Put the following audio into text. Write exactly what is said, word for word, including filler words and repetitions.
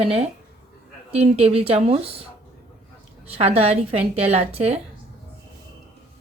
এখানে তিন টেবিল চামচ সাদা রিফাইন তেল আছে।